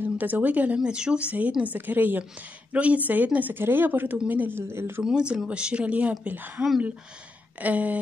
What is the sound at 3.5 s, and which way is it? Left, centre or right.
Speech, right.